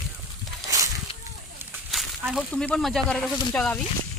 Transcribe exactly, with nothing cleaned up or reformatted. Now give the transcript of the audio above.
I hope तुम्ही पण मजा करत असाल तुमच्या गावी.